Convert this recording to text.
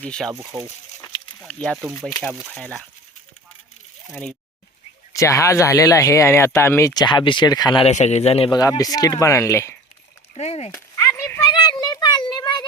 जी शाबू खाऊ या, तुम पण शाबू खायला. आणि चहा झालेला आहे आणि आता आम्ही चहा बिस्किट खाणार आहे सगळेजण. हे बघा, बिस्किट पण आणले. आम्ही पण आणले पाडले.